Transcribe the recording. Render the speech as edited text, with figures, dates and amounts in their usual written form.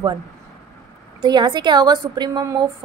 1। तो यहाँ से क्या होगा, सुप्रीमम ऑफ